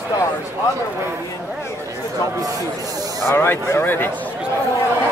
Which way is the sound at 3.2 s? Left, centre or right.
Left.